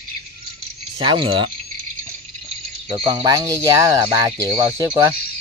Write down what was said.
6 ngựa. Tụi con bán với giá là 3 triệu bao ship quá.